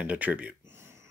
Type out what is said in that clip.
And a tribute.